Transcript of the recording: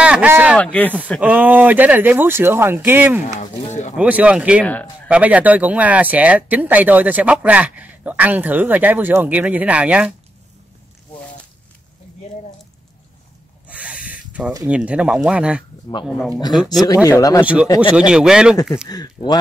Vú sữa hoàng kim. Ồ, trái này là trái vú sữa hoàng kim. Vú sữa hoàng kim. Và bây giờ tôi cũng sẽ chính tay tôi sẽ bóc ra, tôi ăn thử coi trái vú sữa hoàng kim nó như thế nào nhá. Trời, nhìn thấy nó mọng quá anh ha. Mọng, nước sữa nhiều lắm anh. Sữa nhiều ghê luôn.